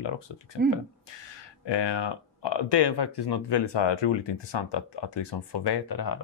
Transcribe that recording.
Också till exempel. Det är faktiskt något väldigt så här roligt och intressant att liksom få veta det här.